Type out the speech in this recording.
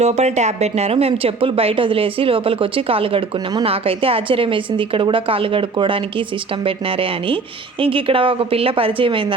లోపల ట్యాప్ పెట్టినారు. మేము చెప్పులు బయట వదిలేసి లోపలికి వచ్చి కాళ్ళు కడుక్కున్నాము. నాకైతే ఆశ్చర్యం వేసింది, ఇక్కడ కూడా కాళ్ళు కడుక్కోవడానికి సిస్టమ్ పెట్టినారే అని. ఇంక ఇక్కడ ఒక పిల్ల పరిచయం అయింది.